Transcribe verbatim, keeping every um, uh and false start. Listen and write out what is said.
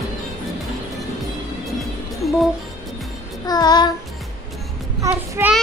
Uh, our friend.